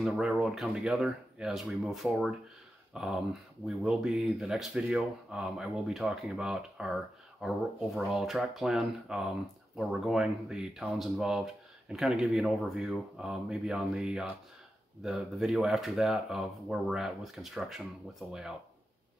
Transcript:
The railroad come together as we move forward. We will be, the next video, I will be talking about our overall track plan, where we're going, the towns involved, and kind of give you an overview, maybe on the video after that, of where we're at with construction with the layout.